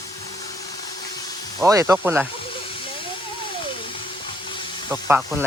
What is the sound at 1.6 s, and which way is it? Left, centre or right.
Speech, centre.